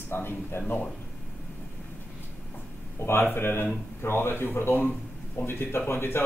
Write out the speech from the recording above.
Listan inte är noll. Och varför är den kravet? Jo, för att om vi tittar på en